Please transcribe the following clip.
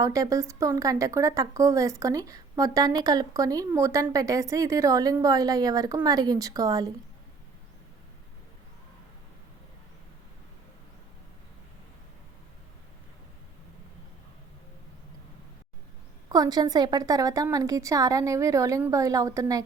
Table spoon కంటే కూడా తక్కువ వేసుకొని మొత్తాన్ని కలుపుకొని మూతను పెట్టేసి ఇది రోలింగ్ బాయిల్ అయ్యే వరకు మరిగించుకోవాలి. కొంచెం సేపటి తర్వాత మనకి చారు అనేవి రోలింగ్ బాయిల్ అవుతున్నాయి.